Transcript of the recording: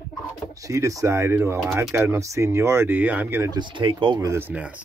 She decided, well, I've got enough seniority, I'm going to just take over this nest.